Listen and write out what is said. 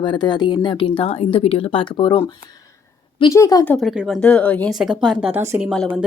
வருது, அது என்ன அப்படின்னு தான் இந்த வீடியோவில் பார்க்க போகிறோம். விஜயகாந்த் அவர்கள் வந்து ஏன் சிகப்பாக இருந்தால் தான் சினிமாவில் வந்து